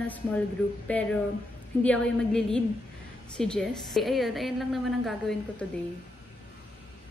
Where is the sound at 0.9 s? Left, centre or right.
Centre.